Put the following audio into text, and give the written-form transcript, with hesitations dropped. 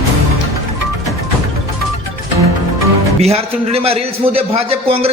બિહાર ચૂંટણીમાં રીલ્સ મુદ્દે ભાજપ કોંગ્રેસ.